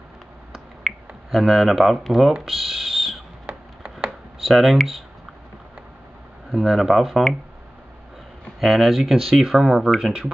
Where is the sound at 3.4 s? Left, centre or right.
Right.